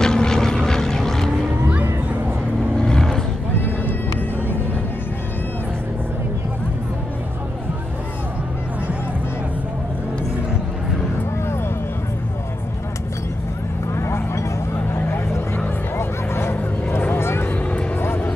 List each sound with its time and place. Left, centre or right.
0.0 s vehicle: centre
2.8 s roaring cats: centre
3.5 s vehicle: left
13.9 s vehicle: left
16.0 s a sound: left
17.0 s vehicle: left